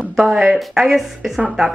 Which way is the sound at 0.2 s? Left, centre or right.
Centre.